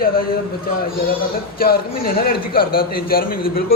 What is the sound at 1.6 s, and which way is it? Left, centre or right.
A man's voice, left.